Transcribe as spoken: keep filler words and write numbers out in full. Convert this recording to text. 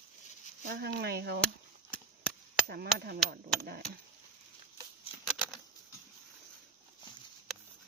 ว่าข้างในเขา สามารถทำหลอดดูดได้